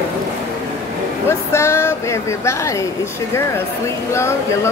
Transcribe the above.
What's up, everybody? It's your girl, Sweet Low, your